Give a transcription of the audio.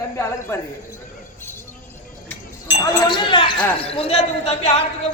தம்பி அழகு பாரு. அது ஒண்ணும் இல்ல, முந்தைய உன் தம்பி ஆடுறதுக்கு.